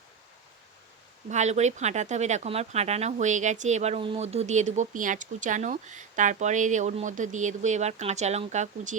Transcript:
ভালো করে ফাটাতে হবে। দেখো আমার ফাটানো হয়ে গেছে। এবার ওর মধ্যে দিয়ে দেবো পেঁয়াজ কুচানো, তারপরে ওর মধ্যে দিয়ে দেবো এবার কাঁচা লঙ্কা কুচিয়ে।